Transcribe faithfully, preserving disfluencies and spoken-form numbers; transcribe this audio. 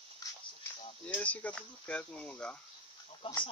Assustado. E eles ficam tudo quieto num lugar. Estão cansados.